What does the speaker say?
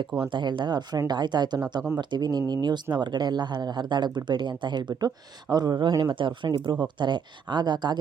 ಅಂತ ಹೇಳಿದಾಗ ಅವ್ರ ಫ್ರೆಂಡ್ ಆಯ್ತಾಯ್ತು ನಾವು ತೊಗೊಂಬರ್ತೀವಿ, ನೀನು ಈ ನ್ಯೂಸ್ನ ಹೊರಗಡೆ ಎಲ್ಲ ಹರಿದಾಡೋಕೆ ಬಿಡಬೇಡಿ ಅಂತ ಹೇಳಿಬಿಟ್ಟು ಅವರು ರೋಹಿಣಿ ಮತ್ತು ಅವ್ರ ಫ್ರೆಂಡ್ ಇಬ್ಬರು ಹೋಗ್ತಾರೆ. ಆಗ ಕಾಗೆ.